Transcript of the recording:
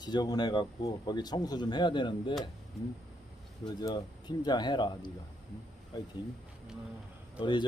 지저분해 갖고 거기 청소 좀 해야 되는데, 응? 그 저 팀장 해라 네가. 응? 파이팅. 우리.